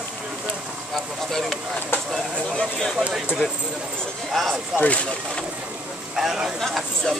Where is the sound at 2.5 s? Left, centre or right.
Centre.